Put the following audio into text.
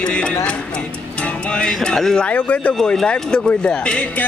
আরে নায়ক তো কই, নায়ক তো কই না।